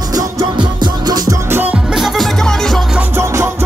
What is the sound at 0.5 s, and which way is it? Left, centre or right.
Music, right.